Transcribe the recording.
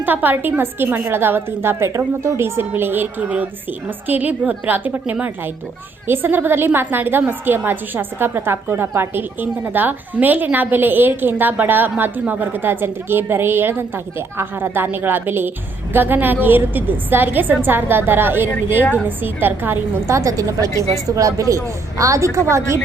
Janata party Maski ಮಂಡಳದ ವತಿಯಿಂದ petrol ಮತ್ತು diesel ಬೆಲೆ ಏರಿಕೆ ವಿರೋಧಿಸಿ ಮಸ್ಕಿಯಲ್ಲಿ ಬೃಹತ್ ಪ್ರತಿಭಟನೆ ಮಾಡಲಾಯಿತು. ಈ ಸಂದರ್ಭದಲ್ಲಿ ಮಾತನಾಡಿದ ಮಸ್ಕಿಯ ಮಾಜಿ ಶಾಸಕ ಪ್ರತಾಪ್ಗೌಡ ಪಾಟೀಲ್, ಇಂಧನದ ಮೇಲಿನ ಬೆಲೆ ಏರಿಕೆಯಿಂದ ಬಡ ಮಧ್ಯಮ ವರ್ಗದ ಜನರಿಗೆ ಬರೆ ಎಳೆದಂತಾಗಿದೆ. ಆಹಾರ ಧಾನ್ಯಗಳ ಬೆಲೆ ಗಗನ ಏರುತ್ತಿದ್ದು, ಸಾರಿಗೆ ಸಂಚಾರದ ದರ ಏರಲಿದೆ. ದಿನಸಿ, ತರಕಾರಿ ಮುಂತಾದ ದಿನಬಳಕೆ ವಸ್ತುಗಳ ಬೆಲೆ ಅಧಿಕವಾಗಿ.